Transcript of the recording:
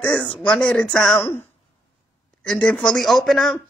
This one at a time and then fully open them.